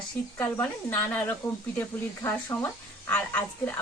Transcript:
শীতকাল মানে নানা রকম পিঠে পুলির খাওয়ার সময়। আর আজকের